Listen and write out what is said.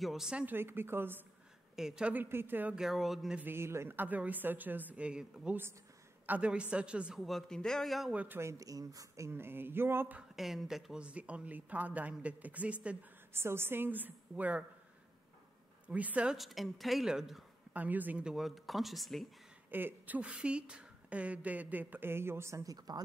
Eurocentric because Turville-Peter, Gerod, Neville, and other researchers, Roost, other researchers who worked in the area were trained in Europe, and that was the only paradigm that existed. So things were researched and tailored, I'm using the word consciously, to fit the Eurocentric paradigm.